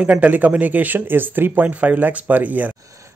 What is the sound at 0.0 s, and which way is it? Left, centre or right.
Speech, right.